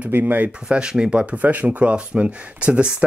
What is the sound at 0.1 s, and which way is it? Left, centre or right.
Speech, right.